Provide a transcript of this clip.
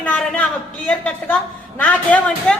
ఆమె క్లియర్ కట్గా నాకేమంటే.